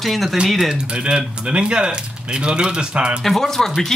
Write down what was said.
That they needed. They did, but they didn't get it. Maybe they'll do it this time. And for what it's worth, we keep